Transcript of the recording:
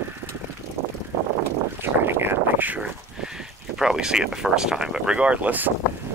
Try it again, make sure. You can probably see it the first time, but regardless.